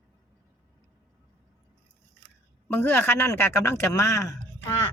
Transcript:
เบิ่งเฮือคันนั้นก็กำลังจะมา ค่ะ